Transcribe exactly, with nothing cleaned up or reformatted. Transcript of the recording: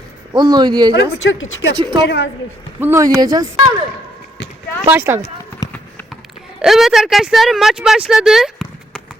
Onunla oynayacağız. Oğlum bu çok küçük. Küçük top. Bununla oynayacağız. Başladı. Evet arkadaşlar, maç başladı.